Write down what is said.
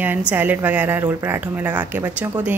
Salad वगैरह role पराठों में लगा के बच्चों को देंगे।